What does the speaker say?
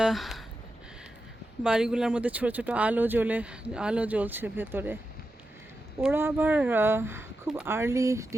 বাড়িগুলোর মধ্যে ছোট ছোট আলো জ্বলছে ভেতরে। ওরা আবার খুব আর্লি।